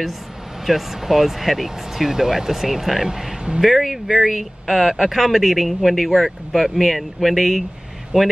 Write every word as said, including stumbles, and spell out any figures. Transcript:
Just cause headaches too, though, at the same time. Very, very uh, accommodating when they work, but man, when they when